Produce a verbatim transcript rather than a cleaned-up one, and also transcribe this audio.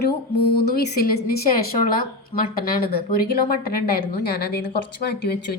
ഒരു മൂന്ന് വിസിലിന് ശേഷമുള്ള മട്ടനാണിത്. അപ്പോൾ ഒരു കിലോ മട്ടൺ ഉണ്ടായിരുന്നു. ഞാനതിൽ നിന്ന് കുറച്ച് മാറ്റി വെച്ചു.